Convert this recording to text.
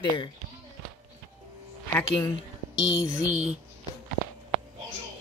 There. Hacking easy.